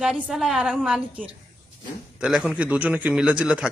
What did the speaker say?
গাড়ি চালায় আর এক মালিকের। তাহলে এখন কি দুজনে কি মিলে জিলে?